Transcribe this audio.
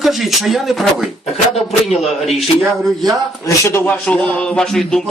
Кажіть, що я не правий. Так Рада прийняла рішення Я говорю, я щодо вашої думки.